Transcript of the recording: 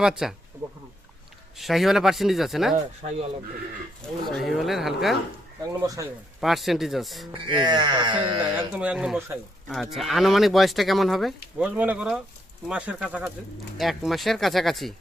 বাচ্চা শাহিওয়ালা পার্সেন্টেজ আছে না? হ্যাঁ, শাহিওয়াল একদম। শাহিওয়ালের হালকা এক নম্বর শাহিওয়াল। পার্সেন্টেজ আছে। এই যে। একদম এক নম্বর শাহিওয়াল। আচ্ছা, আনুমানিক বয়সটা কেমন হবে? বয়স মনে করো মাসের কাছাকাছি। এক মাসের কাছাকাছি।